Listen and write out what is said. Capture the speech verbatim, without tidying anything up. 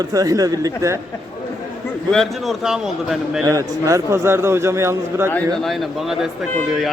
Ortağıyla birlikte. Güvercin ortağım oldu benim Melih. Evet, her pazarda hocamı yalnız bırakmıyor. Aynen aynen, bana destek oluyor.